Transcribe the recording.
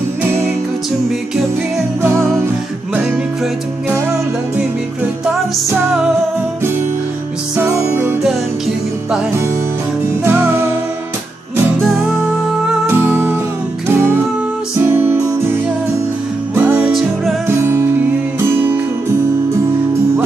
นี้ก็จะมีแค่เพียงเรา ไม่มีใครต้องเหงาและไม่มีใครต้องเศร้า สองเราเดินเคียงกันไป No, no ขอสัญญา ว่าจะรักเพียงคุณ